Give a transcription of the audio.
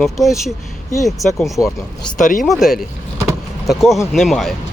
В плечі, і це комфортно. В старій моделі такого немає.